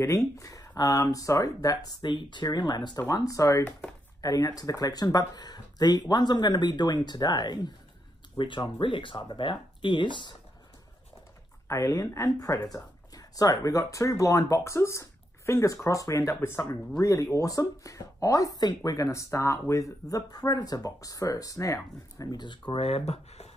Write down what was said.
Getting. So that's the Tyrion Lannister one. So adding that to the collection. But the ones I'm going to be doing today, which I'm really excited about, is Alien and Predator. So we've got two blind boxes. Fingers crossed we end up with something really awesome. I think we're going to start with the Predator box first. Now, let me just grab